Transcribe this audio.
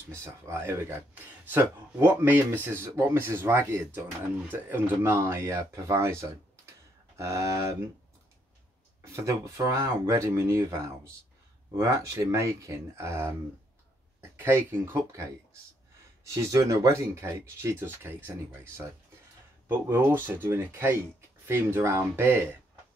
Myself. Right, here we go. So what Mrs. Raggie had done, and under my proviso, for our Ready Menu vows, we're actually making a cake and cupcakes. She's doing a wedding cake. She does cakes anyway, so. But we're also doing a cake themed around beer.